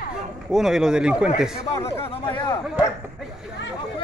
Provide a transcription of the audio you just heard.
Uno de los delincuentes.